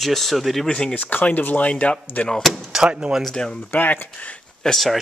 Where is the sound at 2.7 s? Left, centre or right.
Right.